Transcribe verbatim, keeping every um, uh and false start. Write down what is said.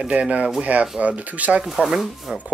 And then uh, we have uh, the two side compartment, of